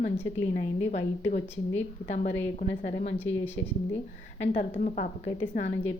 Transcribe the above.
మంచిగా క్లీన్ అయింది, వైట్గా వచ్చింది. పీతాంబరి వేయకున్నా సరే మంచిగా చేసేసింది. అండ్ తర్వాత మా పాపకైతే స్నానం చేసి.